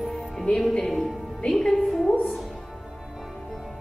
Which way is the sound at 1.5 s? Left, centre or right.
Centre.